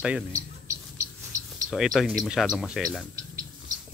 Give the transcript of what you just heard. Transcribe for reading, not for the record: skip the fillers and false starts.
Yun eh. So ito hindi masyadong maselan.